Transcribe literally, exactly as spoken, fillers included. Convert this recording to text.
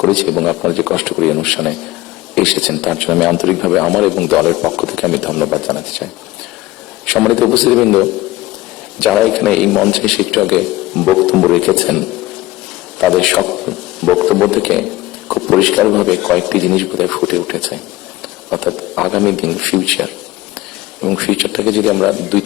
করেছি এবং আপনারা যে কষ্ট করে এই অনুষ্ঠানে এসেছেন, তার জন্য আমি আন্তরিকভাবে আমার এবং দলের পক্ষ থেকে আমি ধন্যবাদ জানাতে চাই। সম্মানিত উপস্থিতিবৃন্দ, যারা এখানে এই মঞ্চে এসে একটু আগে বক্তব্য রেখেছেন, তাদের সব বক্তব্য থেকে খুব পরিষ্কারভাবে কয়েকটি জিনিস বোধহয় ফুটে উঠেছে, অর্থাৎ আগামী দিন, ফিউচার, এবং ফিউচারটাকে যদি আমরা দুই